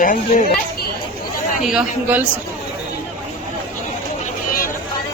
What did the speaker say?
ఇగో గొలుసు.